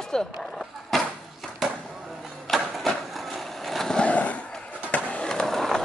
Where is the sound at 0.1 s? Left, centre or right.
Centre.